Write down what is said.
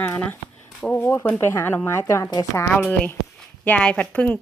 นะ โอ้ยเพิ่นไปหาหน่อไม้มาแต่เช้าเลย ยายผัดพึ่ง